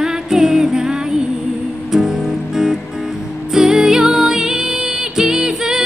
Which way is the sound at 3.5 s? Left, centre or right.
Centre.